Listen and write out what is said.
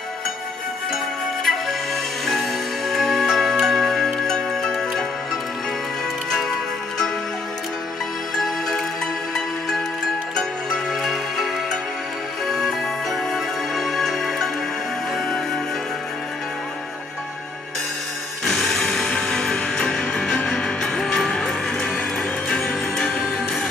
(no speech)